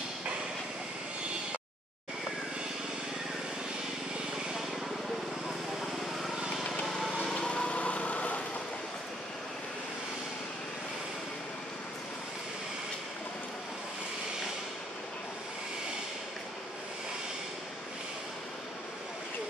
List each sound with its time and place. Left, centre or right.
7.3 s light engine: left